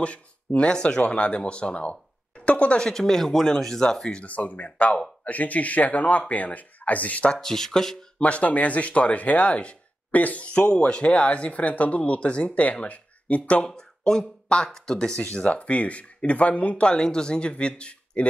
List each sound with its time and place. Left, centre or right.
0.0 s speech: left
2.8 s speech: centre
4.2 s speech: left
7.3 s speech: centre
8.2 s speech: left
10.1 s speech: left
10.4 s speech: left
13.7 s speech: centre
15.3 s speech: left